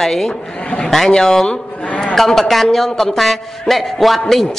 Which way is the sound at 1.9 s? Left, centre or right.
Left.